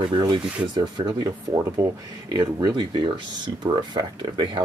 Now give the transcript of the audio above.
Primarily because they're fairly affordable and really they are super effective. They have